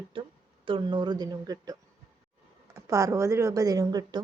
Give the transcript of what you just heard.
കിട്ടും, 90 ഇതിനും കിട്ടും. അപ്പോൾ 60 രൂപ ഇതിനും കിട്ടും.